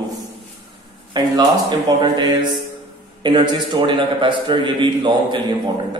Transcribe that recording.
And last important is energy stored in a capacitor, ये भी long के लिए इंपॉर्टेंट है।